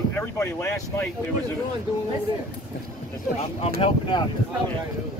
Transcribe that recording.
Everybody, last night there was a. I'm helping out here.